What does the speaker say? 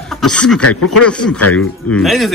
もうすぐ買え、これはすぐ買える。うん。大丈夫。